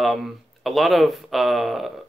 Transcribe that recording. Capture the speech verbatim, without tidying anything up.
Um, a lot of uh,